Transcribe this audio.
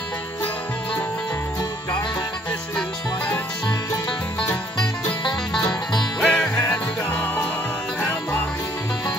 Oh, darling, this is what I'd say. Where have you gone now, Molly?